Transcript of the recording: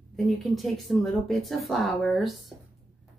Then you can take some little bits of flowers.